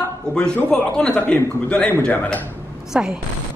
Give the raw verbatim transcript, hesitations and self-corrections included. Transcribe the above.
وبنشوفه، واعطونا تقييمكم بدون اي مجاملة. صحيح.